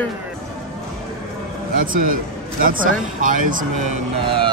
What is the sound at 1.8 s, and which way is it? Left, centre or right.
Speech, right.